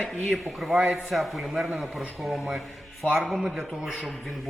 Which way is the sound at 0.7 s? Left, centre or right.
Right.